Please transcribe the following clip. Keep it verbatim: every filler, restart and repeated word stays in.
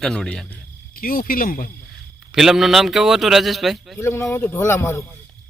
કનોડિયાના. કયું ફિલ્મ પણ? ફિલ્મનું નામ કેવું હતું, રાજેશભાઈ? ફિલ્મનું નામ હતું ઢોલા મારું.